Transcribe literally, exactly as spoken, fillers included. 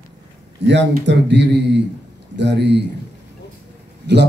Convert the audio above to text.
Yang terdiri dari.